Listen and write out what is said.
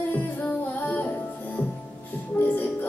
Even worth it? Is it?